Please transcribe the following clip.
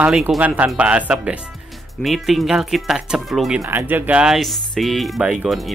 Lingkungan tanpa asap guys. Ini tinggal kita cemplungin aja guys si Baygon.